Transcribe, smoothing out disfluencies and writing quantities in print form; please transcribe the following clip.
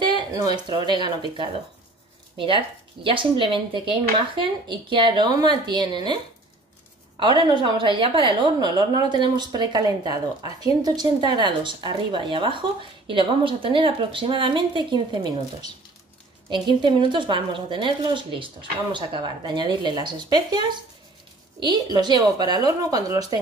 Nuestro orégano picado. Mirad ya simplemente qué imagen y qué aroma tienen, ¿eh? Ahora nos vamos allá para el horno. El horno lo tenemos precalentado a 180 grados arriba y abajo y lo vamos a tener aproximadamente 15 minutos. En 15 minutos vamos a tenerlos listos. Vamos a acabar de añadirle las especias y los llevo para el horno cuando los tenga.